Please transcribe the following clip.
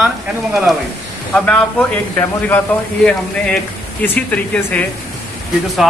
एनु मंगा भाई। अब मैं आपको एक डेमो दिखाता हूँ। ये हमने एक इसी तरीके से ये जो।